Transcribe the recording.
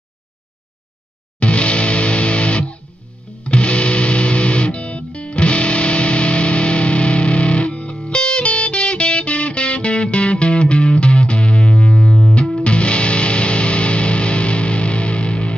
(no speech)